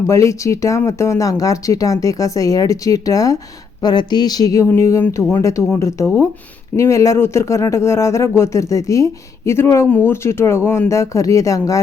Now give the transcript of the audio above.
ಬಳಿ ಚೀಟ ಮತ್ತು ಒಂದು ಅಂಗಾರ ಚೀಟ ಅಂತ ಕಸ ಎರಡು ಚೀಟ ಪ್ರತಿ ಶಿಗಿ ಹುಣ್ಣಿಮೆಗೊಮ್ಮೆ ತೊಗೊಂಡಿರ್ತವು. ನೀವೆಲ್ಲರೂ ಉತ್ತರ ಕರ್ನಾಟಕದವ್ರಾದ್ರೆ ಗೊತ್ತಿರ್ತೈತಿ. ಇದ್ರೊಳಗೆ ಮೂರು ಚೀಟೊಳಗೆ ಒಂದು ಕರಿಯದ ಅಂಗಾರ.